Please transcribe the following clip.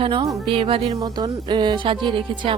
বিয়ে বাড়ির মতন সাজিয়ে রেখেছে।